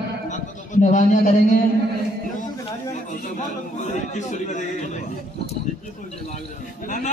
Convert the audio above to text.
निभानिया करेंगे।